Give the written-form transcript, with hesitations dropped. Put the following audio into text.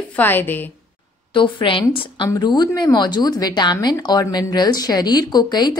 फायदे। तो फ्रेंड्स, अमरूद में मौजूद विटामिन और मिनरल्स शरीर को कई